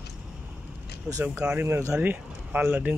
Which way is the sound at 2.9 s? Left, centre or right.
Right.